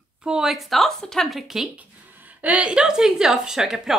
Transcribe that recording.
På Extas och Tantric Kink. Idag tänkte jag försöka prata.